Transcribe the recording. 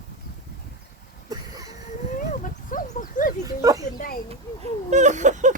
แล้วมันส่งบ่คือสิดึงขึ้นได้นี่